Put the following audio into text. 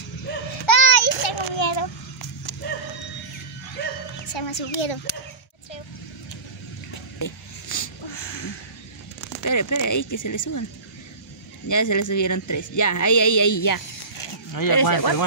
Ay, tengo miedo. Se me subieron. Espere, espere, ahí que se le suban. Ya se le subieron tres. Ya, ahí, ahí, ahí, ya. Ahí, aguante, aguante.